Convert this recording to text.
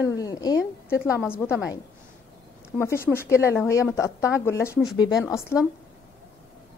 إيه تطلع مظبوطة معايا. ومفيش مشكلة لو هي متقطعه، الجلاش مش بيبان أصلا.